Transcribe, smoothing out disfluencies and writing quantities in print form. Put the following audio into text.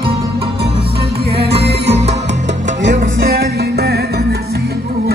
ديالي يا غزالي ما نسيبو.